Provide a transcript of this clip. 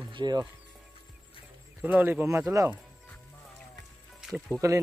Ntses os. Tub Lauj li puas mag Tub Lauj? Tuaj puv koj li.